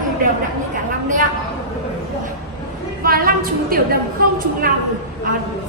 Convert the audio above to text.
Đều đặn như cả năm đấy ạ. Và năm chú tiểu đầm không chú nào.